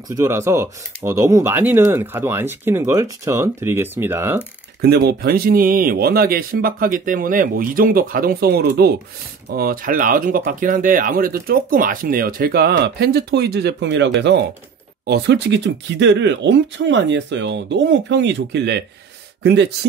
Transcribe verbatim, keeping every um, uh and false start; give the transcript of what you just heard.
구조라서 어, 너무 많이는 가동 안 시키는 걸 추천드리겠습니다. 근데 뭐 변신이 워낙에 신박하기 때문에 뭐 이 정도 가동성으로도 어, 잘 나와준 것 같긴 한데 아무래도 조금 아쉽네요. 제가 팬즈토이즈 제품이라고 해서 어, 솔직히 좀 기대를 엄청 많이 했어요. 너무 평이 좋길래. 근데